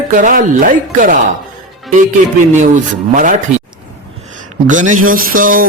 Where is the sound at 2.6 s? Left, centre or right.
Right.